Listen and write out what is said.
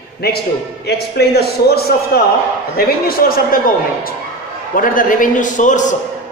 Next, explain the source of the revenue source of the government. What are the revenue source?